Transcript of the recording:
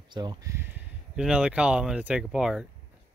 So here's another column I'm going to take apart.